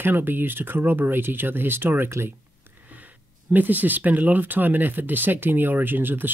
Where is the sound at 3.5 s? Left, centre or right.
Right.